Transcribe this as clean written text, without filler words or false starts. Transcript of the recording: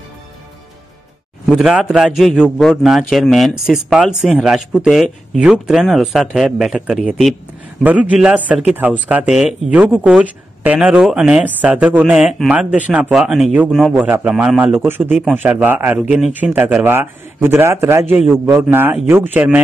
ગુજરાત રાજ્ય યોગ બોર્ડના ચેરમેન શિશપાલસિંહ રાજપૂતે યોગ ટ્રેનરો સાથે બેઠક કરી હતી. ભરૂચ જિલ્લા સર્કિટ હાઉસ ખાતે યોગ કોચ, ટ્રેનરો અને સાધકોને માર્ગદર્શન આપવા અને યોગનો બહોળા પ્રમાણમાં લોકો સુધી પહોંચાડવા, આરોગ્યની ચિંતા કરવા ગુજરાત રાજ્ય યોગ બોર્ડના યોગ ચેરમેન.